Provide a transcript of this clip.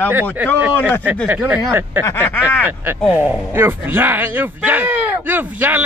La moto, la tedeskri, ha. Oh. Yufya, yufya, yufya.